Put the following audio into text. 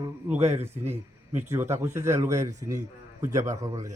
লুগাই রয়েছি নি, মিস্ত্রির কথা কইছে যে লুগাই রয়েছি নি, খুঁজা বার করবার লাগে।